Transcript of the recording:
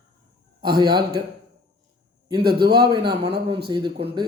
ஆகையால் இந்த துவாவை நாம் மனனம் செய்து கொண்டு.